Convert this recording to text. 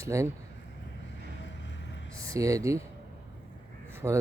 Line CID.